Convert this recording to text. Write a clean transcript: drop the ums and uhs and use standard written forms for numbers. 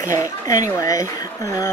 Okay, anyway,